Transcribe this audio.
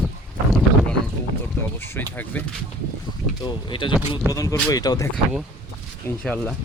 উড়ানোর কবুতর তো অবশ্যই থাকবে। তো এটা যখন উদ্বোধন করব এটাও দেখাবো ইনশাআল্লাহ।